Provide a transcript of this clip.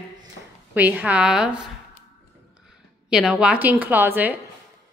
We have, walk-in closet.